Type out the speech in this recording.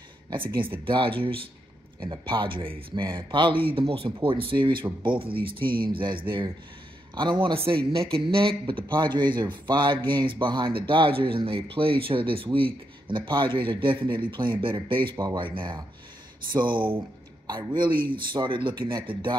That's against the Dodgers and the Padres. Man, probably the most important series for both of these teams as they're, I don't want to say neck and neck, but the Padres are 5 games behind the Dodgers and they play each other this week. And the Padres are definitely playing better baseball right now. So I really started looking at the